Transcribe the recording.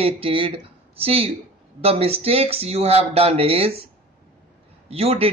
See, the mistakes you have done is you did